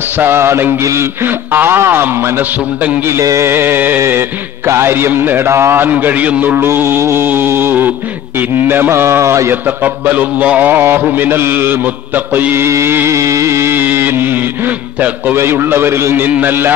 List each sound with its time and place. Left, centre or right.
0.2 s music: right
5.5 s a man's voice: right
5.8 s music: right
9.5 s music: right
12.6 s a sound: right
15.3 s music: right